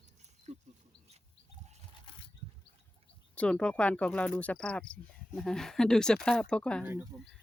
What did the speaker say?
ส่วนพ่อควานของเราดูสภาพสินะคะ ดูสภาพพ่อควาน ครับผม